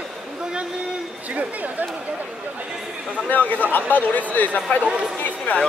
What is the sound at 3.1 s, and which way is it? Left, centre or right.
A man's voice, left.